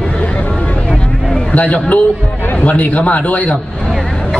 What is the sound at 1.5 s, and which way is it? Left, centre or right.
A man's voice, left.